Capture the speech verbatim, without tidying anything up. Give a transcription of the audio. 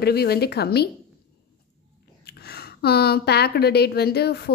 Review வந்து கம்மி. Packed date வந்து.